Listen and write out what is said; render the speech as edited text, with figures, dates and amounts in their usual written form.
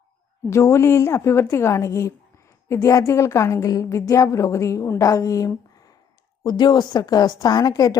ജോലിയിൽ അഭിവൃദ്ധി കാണുകയും വിദ്യാർത്ഥികൾക്കാണെങ്കിൽ വിദ്യാപുരോഗതി ഉണ്ടാകുകയും ഉദ്യോഗസ്ഥർക്ക് സ്ഥാനക്കയറ്റം.